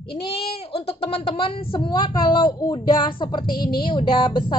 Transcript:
Ini untuk teman-teman semua kalau udah seperti ini, udah besar.